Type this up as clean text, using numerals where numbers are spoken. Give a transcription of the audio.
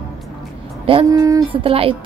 Dan setelah itu